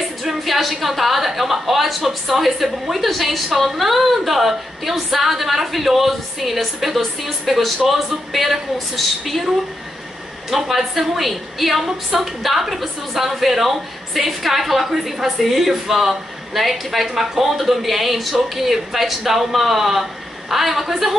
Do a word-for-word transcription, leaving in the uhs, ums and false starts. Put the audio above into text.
Esse Dream Viagem Encantada é uma ótima opção. Eu recebo muita gente falando: Nanda, tem usado, é maravilhoso. Sim, ele é super docinho, super gostoso, pera com um suspiro, não pode ser ruim. E é uma opção que dá pra você usar no verão sem ficar aquela coisa invasiva, né, que vai tomar conta do ambiente ou que vai te dar uma... Ah, é uma coisa ruim.